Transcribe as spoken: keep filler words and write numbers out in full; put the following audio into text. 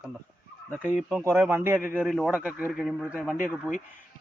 കണ്ടോ, ഇതൊക്കെ ഇപ്പം കുറേ വണ്ടിയൊക്കെ കയറി ലോഡൊക്കെ കയറി കഴിയുമ്പോഴത്തേക്ക് വണ്ടിയൊക്കെ പോയി.